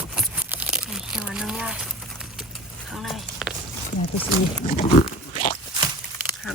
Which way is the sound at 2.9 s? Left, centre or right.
Centre.